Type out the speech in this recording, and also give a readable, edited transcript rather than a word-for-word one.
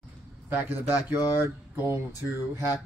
Back in the backyard, going to hack